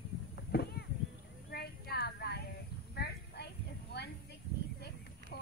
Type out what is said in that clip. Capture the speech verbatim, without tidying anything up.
Great job, riders. First place is one sixty-six.